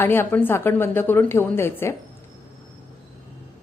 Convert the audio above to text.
आणि आपण झाकण बंद करून ठेवून द्यायचे.